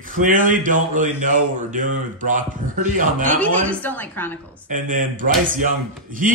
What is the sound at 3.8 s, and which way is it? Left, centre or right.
Speech, centre.